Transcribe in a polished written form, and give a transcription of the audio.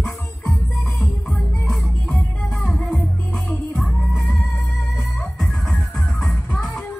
കംസനെയും കൊന്നൊടുക്കി ഗരുഡ വാഹനത്തിലേറി വാ. ആരും.